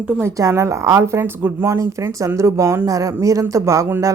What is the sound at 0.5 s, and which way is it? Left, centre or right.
A woman's voice, right.